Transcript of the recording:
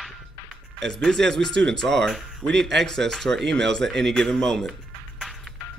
As busy as we students are, we need access to our emails at any given moment.